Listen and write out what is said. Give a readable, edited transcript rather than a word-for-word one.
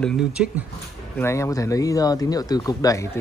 Đường lưu trích này. Đường này anh em có thể lấy tín hiệu từ cục đẩy, từ.